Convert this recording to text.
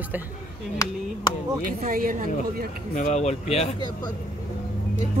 Usted. Es el hijo. O quizá ella es la novia que me va a golpear.